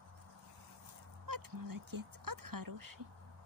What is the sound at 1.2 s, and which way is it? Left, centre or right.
Speech, right.